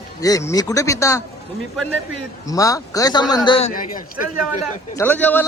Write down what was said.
ए, मी कुठे पिता? मी पण नाही पित. मा काय संबंध? चल जेवायला. चलो जेवायला.